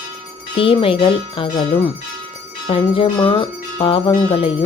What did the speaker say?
தீமைகள் அகலும். பஞ்சமா பாவங்களையும்.